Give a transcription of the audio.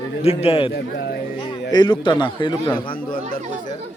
দিকদায়ের। এই লোকটা না, এই লোকটা না।